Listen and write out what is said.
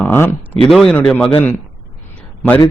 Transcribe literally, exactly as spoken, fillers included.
இதோ என்னுடைய மகன் மரித்து.